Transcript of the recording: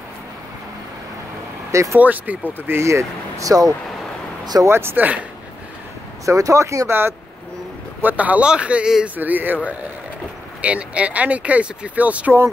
They force people to be a Yid. So we're talking about what the halacha is. In any case, if you feel strong.